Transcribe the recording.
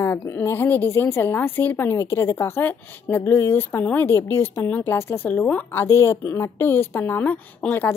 Mehndi designs எல்லாம் seal பண்ணி வைக்கிறதுக்காக இந்த க்ளூ யூஸ் பண்ணுவோம். இது எப்படி யூஸ் பண்ணணும் கிளாஸில் சொல்லுவோம். அதை மட்டும் யூஸ் பண்ணாமல் உங்களுக்கு அது.